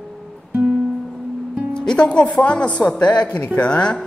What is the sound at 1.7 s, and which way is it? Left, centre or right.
Music, centre.